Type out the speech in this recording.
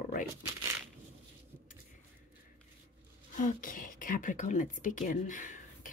Right. Okay, Capricorn, let's begin.